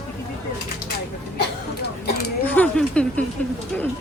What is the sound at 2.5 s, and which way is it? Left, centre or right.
Speech, centre.